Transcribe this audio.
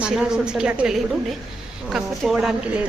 మన రూమ్స్కి అట్లా లేకుండే, కాకపోతే పోవడానికి లేదు.